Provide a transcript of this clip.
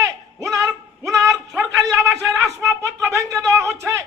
উনার সরকারি আবাসের আসবাবপত্র ভেঙে দেওয়া হচ্ছে।